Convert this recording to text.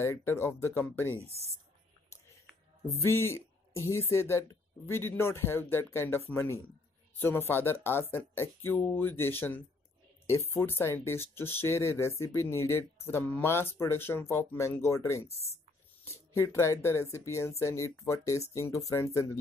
Director of the companies. We he said that we did not have that kind of money. So my father asked an accusation, a food scientist, to share a recipe needed for the mass production of mango drinks. He tried the recipe and sent it for tasting to friends and